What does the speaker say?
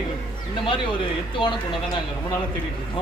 இந்த மாதிரி ஒரு எத்துவான பொண்ணை தான் நாங்கள் ரொம்ப நாளாக தேடிட்டு இருக்கோம்.